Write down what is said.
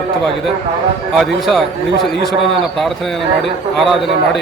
ವ್ಯಕ್ತವಾಗಿದೆ. ಆ ದಿವಸ ಈಶ್ವರನ ಪ್ರಾರ್ಥನೆಯನ್ನು ಮಾಡಿ, ಆರಾಧನೆ ಮಾಡಿ.